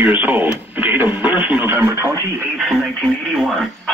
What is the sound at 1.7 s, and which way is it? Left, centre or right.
Speech, right.